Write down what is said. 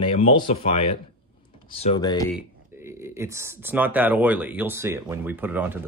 They emulsify it so it's not that oily. You'll see it when we put it onto the